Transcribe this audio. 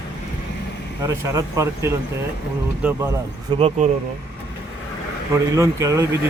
ಯಾರೋ ಶರತ್ ಪಾಟೀಲ್ ಅಂತೆ, ಉದ್ದ ಬಾಲ ಶುಭ ಕೋರೋರು. ನೋಡಿ, ಇಲ್ಲೊಂದು ಕೆಳಗೆ ಬಿದ್ದಿದೆ.